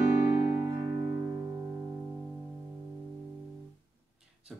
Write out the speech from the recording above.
So